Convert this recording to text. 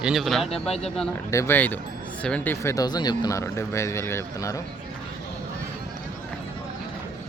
ఏం చెప్తున్నారు? 75 చెప్పాను. 75, 75,000 చెప్తున్నారు. 75,000గా చెప్తున్నారు.